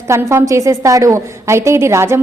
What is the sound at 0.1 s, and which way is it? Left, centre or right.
A woman's voice, right.